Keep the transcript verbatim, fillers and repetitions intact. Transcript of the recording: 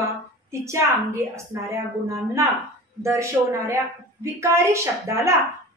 तिच्या अंगी असणाऱ्या गुणांना दर्शवणाऱ्या विकारी शब्दाला.